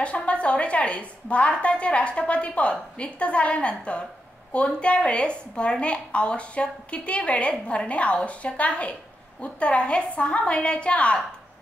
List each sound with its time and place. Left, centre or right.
0.0 s a woman's voice: centre